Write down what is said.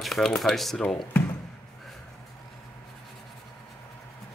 Thermal paste at all.